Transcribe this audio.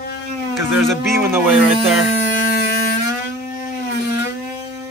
Because there's a beam in the way right there.